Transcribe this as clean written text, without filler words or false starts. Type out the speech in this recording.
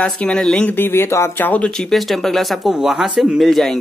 की मैंने लिंक दी हुई है, तो आप चाहो तो cheapest temper glass आपको वहां से मिल जाएंगे।